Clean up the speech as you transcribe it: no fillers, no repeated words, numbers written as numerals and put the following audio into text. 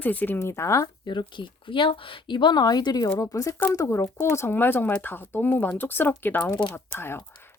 재질입니다. 이렇게 있고요. 이번 아이들이 여러분 색감도 그렇고 정말 정말 다 너무 만족스럽게 나온 것 같아요.